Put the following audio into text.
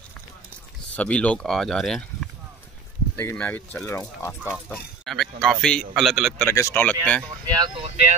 सभी लोग आ जा रहे हैं, लेकिन मैं भी चल रहा हूँ आस्ता आस्ता। यहाँ पे काफ़ी अलग अलग तरह के स्टॉल लगते हैं।